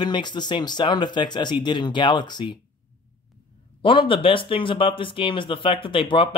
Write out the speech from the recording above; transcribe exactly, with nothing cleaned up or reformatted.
Makes the same sound effects as he did in Galaxy. One of the best things about this game is the fact that they brought back